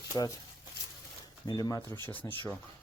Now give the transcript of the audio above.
5 мм чесничок.